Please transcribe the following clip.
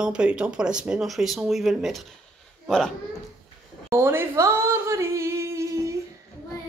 Emploi du temps pour la semaine en choisissant où ils veulent mettre. Voilà. On est vendredi.